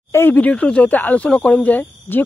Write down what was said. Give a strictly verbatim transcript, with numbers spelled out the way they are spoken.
এই ভিডিঅ'টোৰ জৰিয়তে আলোচনা কৰিম যে যি।